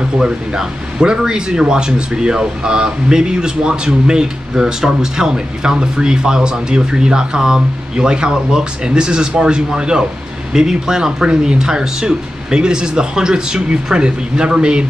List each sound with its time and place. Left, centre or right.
0.6 s speech: centre